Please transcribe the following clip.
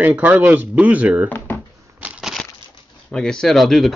And Carlos Boozer. Like I said, I'll do the